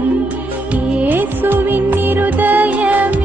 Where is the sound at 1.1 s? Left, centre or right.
Right.